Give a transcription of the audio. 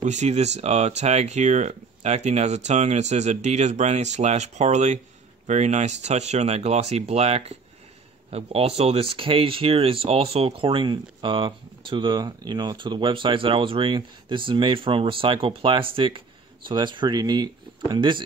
We see this tag here acting as a tongue, and it says Adidas branding slash Parley. Very nice touch there on that glossy black. Also, this cage here is also according to the websites that I was reading, this is made from recycled plastic, so that's pretty neat. And this